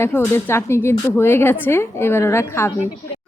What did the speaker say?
দেখো ওদের চাটনি কিন্তু হয়ে গেছে, এবার ওরা খাবে।